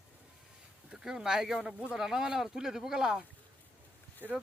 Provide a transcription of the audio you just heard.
তো কেউ নাই, কেউ না বোঝা না মানে আর তুলে দিব গেলা এটা।